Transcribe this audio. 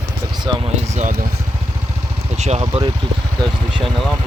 Так само і ззаду. Хоча габарит тут теж звичайна лампочка.